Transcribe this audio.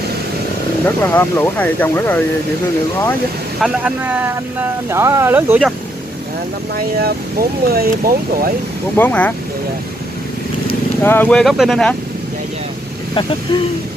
Rất là hôm lũ hai vợ chồng rất là chịu thương chịu khó chứ. Anh nhỏ lớn tuổi chưa? Năm nay 44 tuổi. 44 hả? Dạ. À, quê gốc Tây Ninh hả? Dạ dạ.